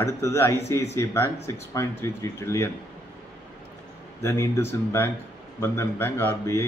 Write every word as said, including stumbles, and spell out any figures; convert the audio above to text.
அடுத்தது I C I C I Bank six point three three trillion, then IndusInd Bank, Bandhan Bank, R B I.